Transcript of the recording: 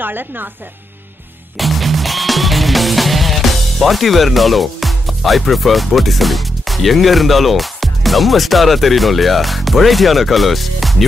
Nassar. Party வேர்னாலும் I prefer Botticelli. எங்க இருந்தாலும் நம்ம ஸ்டாரா தெரியணும் இல்லையா? வெரைட்டியான கலர்ஸ்.